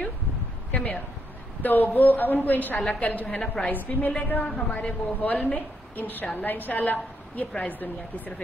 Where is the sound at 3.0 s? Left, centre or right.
Left.